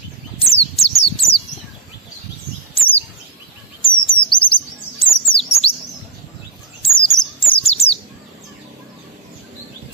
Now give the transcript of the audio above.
(no speech)